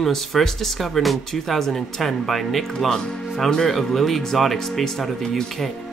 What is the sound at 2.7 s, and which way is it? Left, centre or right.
Speech, centre.